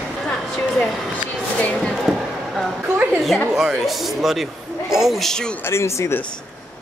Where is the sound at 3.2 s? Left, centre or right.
Centre.